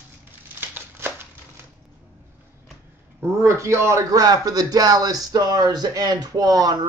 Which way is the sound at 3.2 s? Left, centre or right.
Right.